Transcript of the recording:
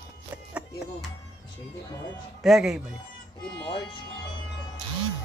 Eu não. Ele morde. Pega aí, mãe. Ele morde.